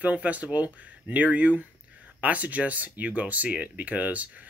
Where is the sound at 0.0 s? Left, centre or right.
Right.